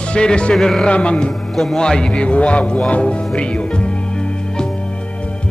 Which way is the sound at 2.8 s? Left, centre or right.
Left.